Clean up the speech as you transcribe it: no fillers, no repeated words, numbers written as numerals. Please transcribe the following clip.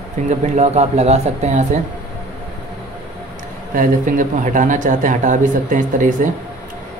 Fingerprint lock आप लगा सकते हैं यहाँ से। फिंगरप्रिंट हटाना चाहते हैं हटा भी सकते हैं इस तरह से।